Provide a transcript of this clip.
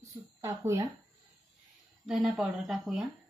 टाकूया, धना पावडर टाकूया.